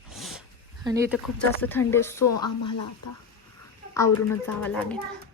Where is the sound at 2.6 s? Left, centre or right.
Left.